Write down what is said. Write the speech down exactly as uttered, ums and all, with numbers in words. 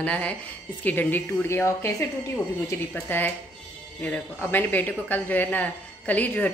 है, इसकी डंडी टूट गई और कैसे टूटी वो भी मुझे नहीं पता है। ये देखो, अब मैंने बेटे को कल जो है ना, कल ही जो है।